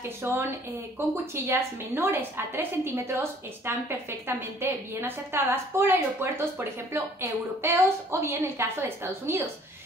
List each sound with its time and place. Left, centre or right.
0.2 s a woman's voice: right